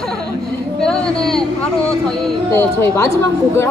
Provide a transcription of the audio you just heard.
그러면은 바로 저희 네, 저희 마지막 곡을.